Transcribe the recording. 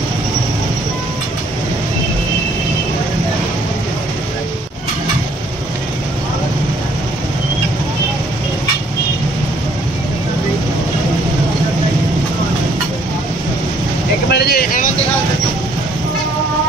اک منٹ جی، ایویں دکھا۔